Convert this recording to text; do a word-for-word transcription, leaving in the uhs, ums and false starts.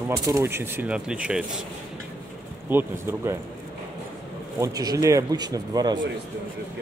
Арматура очень сильно отличается. Плотность другая. Он тяжелее обычно в два раза.